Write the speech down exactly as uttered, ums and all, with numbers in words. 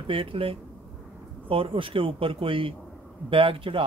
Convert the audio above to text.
लपेट लें और उसके ऊपर कोई बैग चढ़ा।